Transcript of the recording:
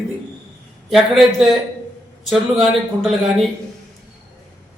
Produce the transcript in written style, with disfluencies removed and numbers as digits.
ఎక్కడైతే చెర్లు కానీ కుంటలు కానీ.